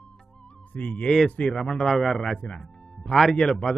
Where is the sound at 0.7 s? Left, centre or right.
Left.